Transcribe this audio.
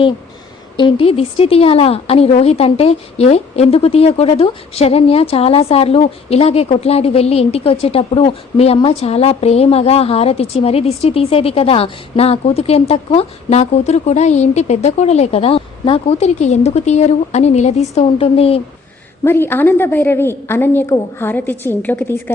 ఏంటి దిష్టి తీయాలా అని రోహిత్ అంటే, ఏ ఎందుకు తీయకూడదు? శరణ్య చాలాసార్లు ఇలాగే కొట్లాడి వెళ్ళి ఇంటికి వచ్చేటప్పుడు మీ అమ్మ చాలా ప్రేమగా హారతిచ్చి మరీ దిష్టి తీసేది కదా. నా కూతుకేం తక్కువ? నా కూతురు కూడా ఈ ఇంటి పెద్ద కోడలే కదా, నా కూతురికి ఎందుకు తీయరు అని నిలదీస్తూ ఉంటుంది. మరి ఆనంద భైరవి అనన్యకు హారతిచ్చి ఇంట్లోకి.